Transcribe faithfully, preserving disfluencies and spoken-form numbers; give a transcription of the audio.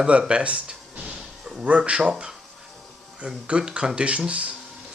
Ever best workshop, good conditions.